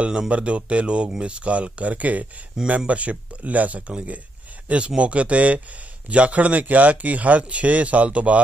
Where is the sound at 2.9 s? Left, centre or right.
Right.